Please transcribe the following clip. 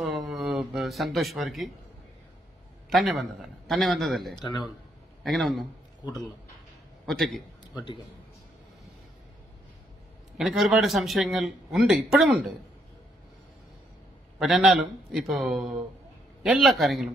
സന്തോഷ് വർക്കി തന്നെ വന്നതാണ്. തന്നെ വന്നതല്ലേ? തന്നെ വന്നു. എങ്ങനെ വന്നു? കൂട്ടറില്ല. ഒറ്റയ്ക്ക്? ഒറ്റയ്ക്ക്. എനിക്ക് ഒരുപാട് സംശയങ്ങൾ ഉണ്ട്, ഇപ്പോഴുമുണ്ട്. പക്ഷെ എന്നാലും ഇപ്പോ എല്ലാ കാര്യങ്ങളും.